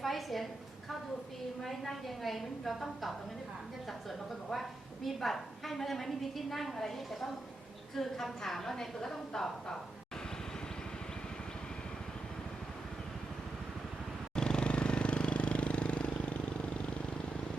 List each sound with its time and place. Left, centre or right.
0.0 s a sound: centre
1.6 s a woman's voice: centre
5.0 s a woman's voice: centre
14.3 s vehicle: centre